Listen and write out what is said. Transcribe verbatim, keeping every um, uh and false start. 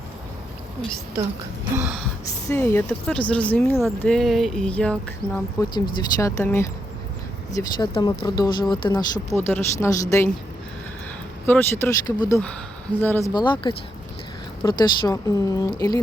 Ось так. Все, я тепер зрозуміла, де і як нам потім з дівчатами, з дівчатами продовжувати нашу подорож, наш день. Коротше, трошки буду зараз балакати про те, що м, Еліна.